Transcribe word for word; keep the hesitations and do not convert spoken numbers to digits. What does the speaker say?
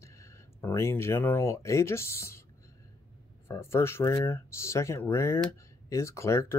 Marine General Aegis for our first rare. Second rare is Character.